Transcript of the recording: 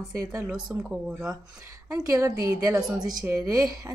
སེ་ད་ལོ་3་འཁོར་གོ་ར། ཨ་ནི་སྐྱེས་སྐར་དེ་དེ་ལ་སྲུང་བརྩི་བྱས་རེད།